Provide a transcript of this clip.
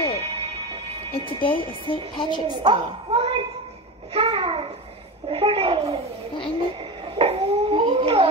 And today is St. Patrick's Day. What? Andy?